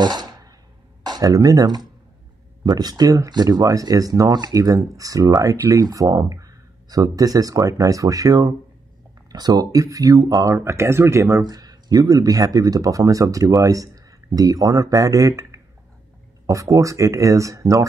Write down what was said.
Of aluminum, but still the device is not even slightly warm. So this is quite nice for sure. So if you are a casual gamer, you will be happy with the performance of the device. The Honor Pad 8, of course, it is not